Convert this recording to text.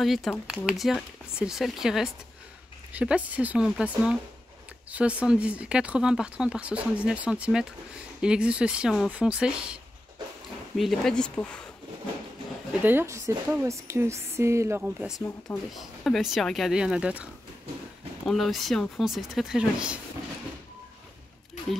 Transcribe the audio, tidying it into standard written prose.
Vite, hein, pour vous dire, c'est le seul qui reste. Je sais pas si c'est son emplacement. 70, 80 par 30 par 79 cm. Il existe aussi en foncé, mais il n'est pas dispo. Et d'ailleurs, je sais pas où est-ce que c'est leur emplacement. Attendez. Ah bah si, regardez, il y en a d'autres. On l'a aussi en foncé, c'est très très joli. Il